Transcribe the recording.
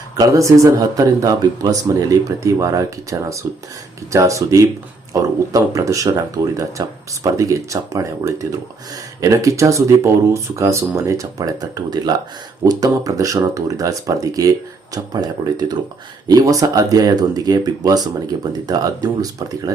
ಕಳೆದ season 10ರಿಂದ big boss ಮನೆಯಲ್ಲಿ ಪ್ರತಿ ವಾರ ಕಿಚ್ಚ ಸುದೀಪ್ ಅವರು ಉತ್ತಮ ಪ್ರದರ್ಶನ ತೋರಿದ ಸ್ಪರ್ಧಿಗೆ ಚಪ್ಪಾಳೆ ಹೊಡೆಯುತ್ತಿದ್ರು. ಇನ್ನು ಕಿಚ್ಚ ಸುದೀಪ್ ಅವರು ಸುಖ ಸುಮ್ಮನೆ ಚಪ್ಪಾಳೆ ತಟ್ಟುವುದಿಲ್ಲ, ಉತ್ತಮ ಪ್ರದರ್ಶನ ತೋರಿದ ಸ್ಪರ್ಧಿಗೆ ಚಪ್ಪಾಳೆ ಹೊಡೆಯುತ್ತಿದ್ರು. ಈ ಹೊಸ ಅಧ್ಯಾಯದೊಂದಿಗೆ ಬಿಗ್ ಬಾಸ್ ಮನೆಗೆ ಬಂದಿದ್ದ 17 ಸ್ಪರ್ಧಿಗಳಲ್ಲಿ.